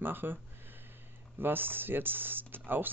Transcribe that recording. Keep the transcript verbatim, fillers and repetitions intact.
Mache. Was jetzt auch